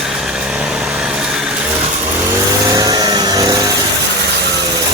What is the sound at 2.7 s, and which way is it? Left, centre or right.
Vehicle, right.